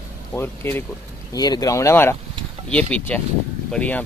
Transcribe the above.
और के देखो, ये ग्राउंड है हमारा, ये पिच है बढ़िया।